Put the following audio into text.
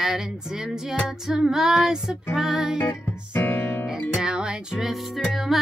Hadn't dimmed yet to my surprise. And now I drift through my